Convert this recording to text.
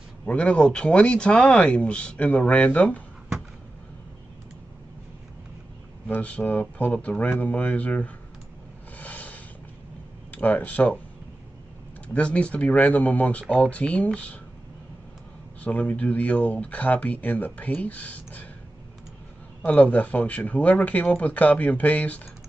We're going to go 20 times in the random. Let's pull up the randomizer. All right, so this needs to be random amongst all teams. So let me do the old copy and the paste. I love that function. Whoever came up with copy and paste,